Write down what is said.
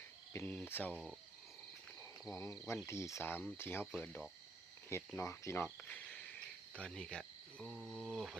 เป็นเช้าของวันที่ 3 ที่เฮาเปิดดอกเห็ดเนาะพี่น้อง ตอนนี้ก็ โอ้